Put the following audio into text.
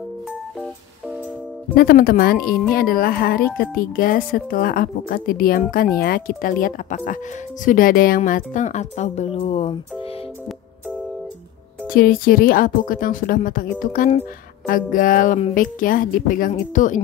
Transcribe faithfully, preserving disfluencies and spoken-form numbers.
Nah teman-teman, ini adalah hari ketiga setelah alpukat didiamkan ya. Kita lihat apakah sudah ada yang matang atau belum. Ciri-ciri alpukat yang sudah matang itu kan agak lembek ya, dipegang itu.